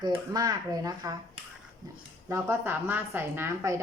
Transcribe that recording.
เกิดมากเลยนะคะ เราก็สามารถใส่น้ำไป